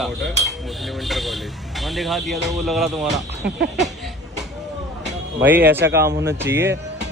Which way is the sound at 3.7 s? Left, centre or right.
Centre.